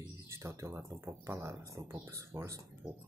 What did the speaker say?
De estar ao teu lado, não poupo palavras, não poupo esforço, não poupo.